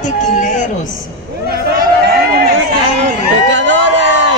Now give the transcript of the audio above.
Tequileros. Hay una sangre. ¡Pecadores!